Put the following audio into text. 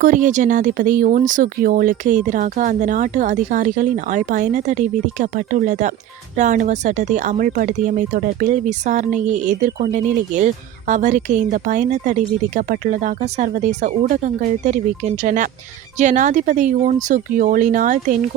கொரிய ஜனாதிபதி யூன் சுக் யோலுக்கு எதிராக அந்த நாட்டு அதிகாரிகளினால் பயணத்தடை விதிக்கப்பட்டுள்ளது. இராணுவ சட்டத்தை அமுல்படுத்தியமை தொடர்பில் விசாரணையை எதிர்கொண்ட நிலையில் அவருக்கு இந்த பயணத்தடை விதிக்கப்பட்டுள்ளதாக சர்வதேச ஊடகங்கள் தெரிவிக்கின்றன. ஜனாதிபதி யூன் சுக் யோலினால் தென்